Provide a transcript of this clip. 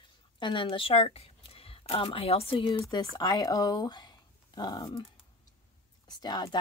And then the shark. I also used this IO